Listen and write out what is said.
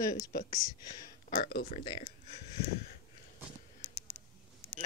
Those books are over there.